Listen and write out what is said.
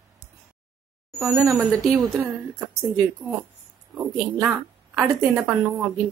இப்போ வந்து நம்ம இந்த டீ ஊற்றுற கப் செஞ்சுருக்கோம். ஓகேங்களா? அடுத்து என்ன பண்ணும் அப்படின்னு.